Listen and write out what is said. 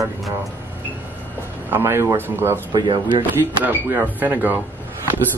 Already know. I might wear some gloves, but yeah, we are geeked up. We are finna go. This is